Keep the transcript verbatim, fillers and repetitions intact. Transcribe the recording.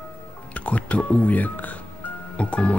Tko to uvijek oko moje.